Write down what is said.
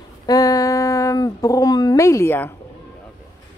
Bromelia.